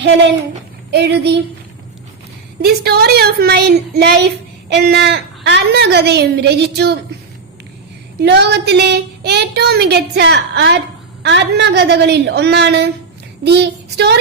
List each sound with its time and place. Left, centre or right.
0.9 s a woman's voice: right
2.6 s a woman's voice: right
8.2 s a woman's voice: right